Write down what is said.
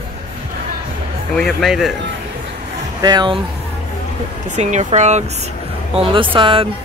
And we have made it down to Señor Frog's on this side.